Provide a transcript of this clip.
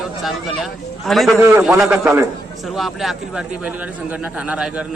चालू झाल्या. आणि त्याची मुलाखत चालू आहे. सर्व आपल्या अखिल भारतीय बैलगाडी संघटना ठाणा रायगड.